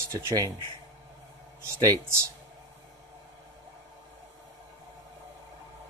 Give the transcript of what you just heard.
To change states.